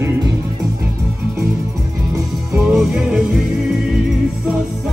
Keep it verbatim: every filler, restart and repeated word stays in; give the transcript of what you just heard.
Το γελί.